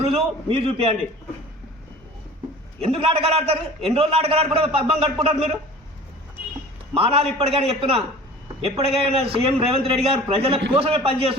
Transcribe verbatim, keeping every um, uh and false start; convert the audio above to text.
రుజువు మీరు చూపించండి. ఎందుకు నాటకాలు ఆడతారు? ఎన్ని రోజులు నాటకాలు ఆడుకుంటారు? పబ్బం కట్టుకుంటారు మీరు. మానాలు ఇప్పటికైనా చెప్తున్నా, ఎప్పటికైనా సీఎం రేవంత్ రెడ్డి గారు ప్రజల కోసమే పనిచేస్తున్నారు.